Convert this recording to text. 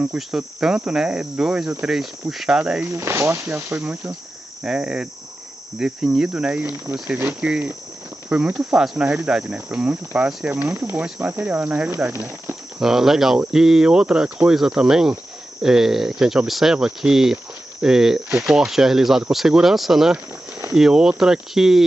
Não custou tanto, né? 2 ou 3 puxadas, aí o corte já foi muito, né, definido, né? E você vê que foi muito fácil na realidade, né? Foi muito fácil e é muito bom esse material na realidade, né? Ah, legal. E outra coisa também que a gente observa que o corte é realizado com segurança, né? E outra que